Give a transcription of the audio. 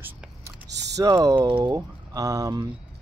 So,